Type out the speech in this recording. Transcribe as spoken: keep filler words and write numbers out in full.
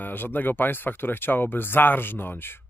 Żadnego państwa, które chciałoby zarżnąć.